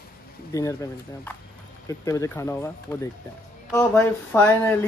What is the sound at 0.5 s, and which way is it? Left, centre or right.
Speech, centre.